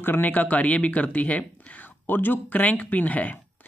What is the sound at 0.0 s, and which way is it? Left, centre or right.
Speech, left.